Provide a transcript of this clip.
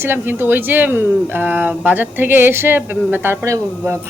ছিলাম, কিন্তু ওই যে বাজার থেকে এসে তারপরে।